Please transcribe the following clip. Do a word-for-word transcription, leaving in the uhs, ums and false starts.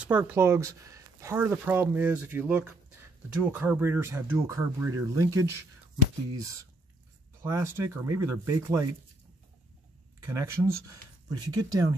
Spark plugs. Part of the problem is, if you look, the dual carburetors have dual carburetor linkage with these plastic, or maybe they're Bakelite connections. But if you get down